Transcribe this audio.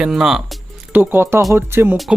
না। তো কথা হচ্ছে, মুখ্য।